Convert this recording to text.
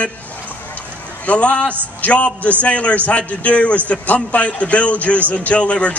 The last job the sailors had to do was to pump out the bilges until they were